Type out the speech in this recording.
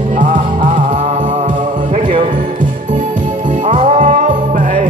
啊啊，Thank you。啊。